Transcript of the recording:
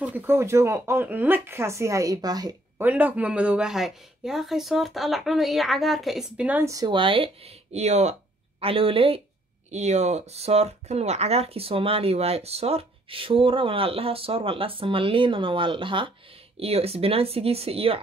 Markii kow joogo oo nagkaasi hay ii baahi oo indhaha kuma madoobahay. Yaaqay, soorta ala cuno iyo cagaarka isbinaansi waaye iyo calooley iyo soor. Kan waa cagaarkii Soomaaliya waaye. Soor shuura waa la dhahaa, soor waa la dhahaa, samaliinana waa la dhahaa, iyo isbinaansigiisa iyo.